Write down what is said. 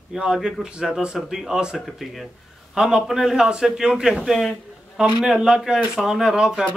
या आगे कुछ ज़्यादा सर्दी आ सकती है। हम अपने लिहाज से क्यों कहते हैं, हमने अल्लाह का एहसान है रॉ।